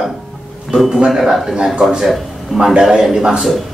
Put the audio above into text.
Berhubungan erat dengan konsep mandala yang dimaksud.